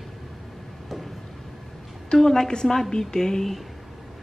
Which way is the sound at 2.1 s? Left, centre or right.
Centre.